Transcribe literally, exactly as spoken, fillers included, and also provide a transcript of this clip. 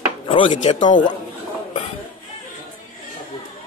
Rồi cái chết to quá.